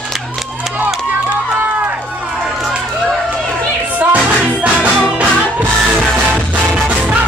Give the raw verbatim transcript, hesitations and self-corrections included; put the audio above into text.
Снова.